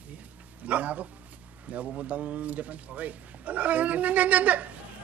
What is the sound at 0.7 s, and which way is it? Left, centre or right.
Speech, right.